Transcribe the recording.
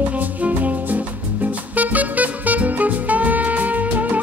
(no speech)